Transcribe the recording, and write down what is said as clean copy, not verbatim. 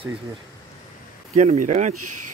Vocês verem. Pequeno mirante.